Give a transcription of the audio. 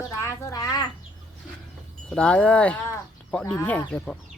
โซดา โซดา โซดาเอ้ย เพาะดินแห้งเลยเพาะ